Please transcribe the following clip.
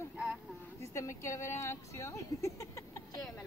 Ajá. Si usted me quiere ver en acción. Llévemelo.